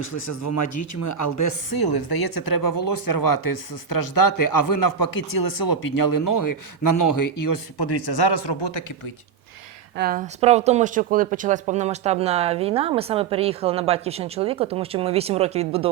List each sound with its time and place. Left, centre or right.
0.1 s speech: left
1.7 s speech: left
10.0 s speech: right